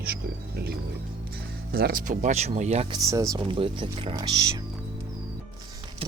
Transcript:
Ніжкою лівою. Зараз побачимо, як це зробити краще.